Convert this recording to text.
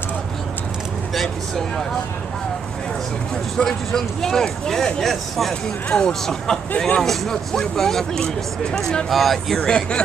Thank you so much. Thank you so much. Just on the thing. Yeah, yes. Fucking awesome. Wow, I've not seen a band that good. Earache.